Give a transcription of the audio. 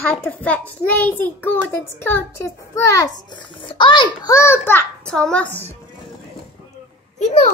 Had to fetch Lazy Gordon's coaches first. I heard that, Thomas. You know.